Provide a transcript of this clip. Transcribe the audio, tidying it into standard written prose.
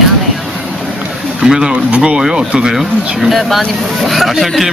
하네요. 금메달 무거워요? 어떠세요? 지금? 네, 많이 무거워요. 아시안게임.